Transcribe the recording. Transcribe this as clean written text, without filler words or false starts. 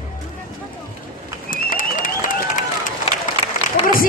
Poprosím.